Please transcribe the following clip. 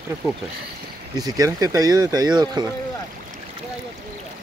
Preocupes. Y si quieres que te ayude, te ayudo con la...